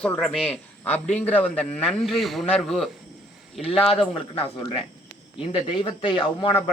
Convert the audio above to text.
சொல்கிறோமே அப்படிங்கிற அந்த நன்றி உணர்வு இல்லாதவங்களுக்கு நான் சொல்கிறேன். இந்த தெய்வத்தை அவமான.